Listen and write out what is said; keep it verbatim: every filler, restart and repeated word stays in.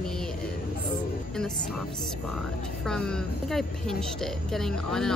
Knee is in the soft spot from, I think I pinched it getting on and